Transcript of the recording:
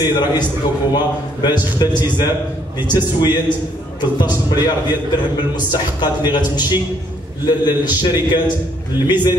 السيد رئيس الحكومة باش خدا التزام لتسوية 13 مليار ديال الدرهم من المستحقات اللي غتمشي للشركات الميزانية.